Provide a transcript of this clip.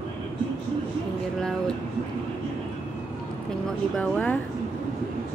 Pinggir laut. Tengok di bawah.